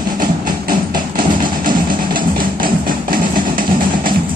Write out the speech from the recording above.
(no speech)